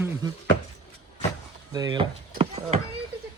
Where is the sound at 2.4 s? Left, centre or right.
Centre.